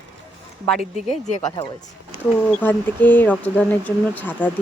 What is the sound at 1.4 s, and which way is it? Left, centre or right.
Speech, centre.